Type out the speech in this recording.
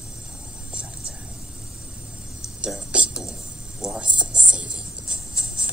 There are people worth saving.